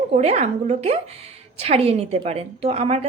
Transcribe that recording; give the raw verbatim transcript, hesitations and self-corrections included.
করে আমগুলোকে ছাড়িয়ে নিতে পারেন। তো আমার।